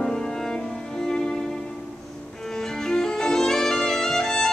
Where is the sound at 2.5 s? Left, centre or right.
Centre.